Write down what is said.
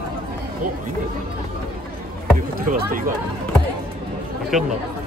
어? 아닌데? 이거 그때 봤을 때 이거 아니야? 바뀌었나?